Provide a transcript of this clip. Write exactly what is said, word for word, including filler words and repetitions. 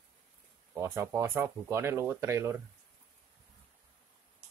Poso-poso bukane lotre, Lur.